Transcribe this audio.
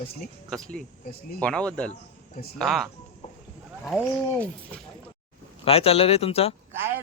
कसली? कसली? कसली? कोणाबद्दल? कसली? का? काय चाललं रे तुमचा? काय?